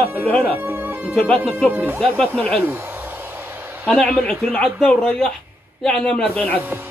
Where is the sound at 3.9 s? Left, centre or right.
Centre.